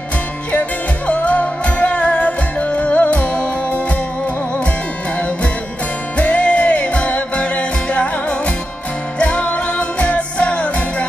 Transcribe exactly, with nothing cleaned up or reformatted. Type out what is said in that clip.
Carry me home where I belong. I will lay my burden down, down on the southern ground.